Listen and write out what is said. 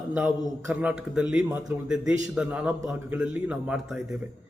ನಾವು ಕರ್ನಾಟಕದಲ್ಲಿ ಮಾತ್ರವಲ್ಲದೆ ದೇಶದ ನಾನಾ ಭಾಗಗಳಲ್ಲಿ ನಾವು ಮಾಡ್ತಾ ಇದ್ದೇವೆ.